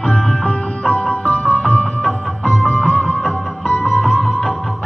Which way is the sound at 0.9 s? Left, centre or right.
Left.